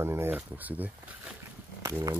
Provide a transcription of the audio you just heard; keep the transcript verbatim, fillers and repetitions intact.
Ina yark tokside.